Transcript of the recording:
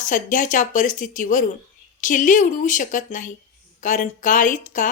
सध्याच्या परिस्थितीवरून खिल्ली उडवू शकत नाही, कारण काळ इतका.